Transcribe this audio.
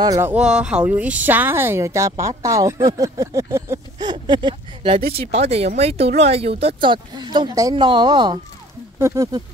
Là ô hậu yêu ít xa hay rồi cha bá tao. Là tôi chỉ bảo để mấy tụ lo yêu tôi cho trong tay nó.